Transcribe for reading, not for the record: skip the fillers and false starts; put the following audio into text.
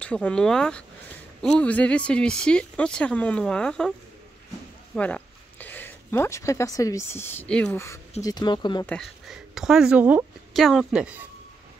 Tour en noir. Ou vous avez celui-ci entièrement noir. Voilà. Moi, je préfère celui-ci. Et vous? Dites-moi en commentaire. 3,49 €.